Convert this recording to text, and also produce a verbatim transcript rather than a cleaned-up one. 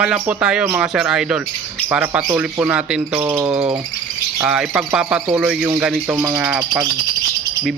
Lang po tayo, mga Sir Idol, para patuloy po natin to ah, ipagpapatuloy yung ganito mga pag.